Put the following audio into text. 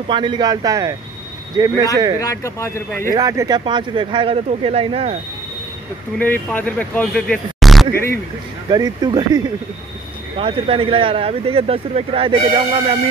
पानी निकालता है जेब में से। विराट का 5 रुपए। विराट का क्या 5 रुपए खाएगा तो तू अकेला ही ना। तो तूने भी 5 रुपए कौन से दिए? गरीब गरीब तू गरीब। 5 रुपया निकला जा रहा है। अभी देखिए 10 रुपये किराया दे के जाऊंगा मैं।